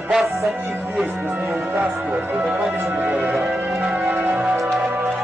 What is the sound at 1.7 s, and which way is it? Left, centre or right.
Music, right.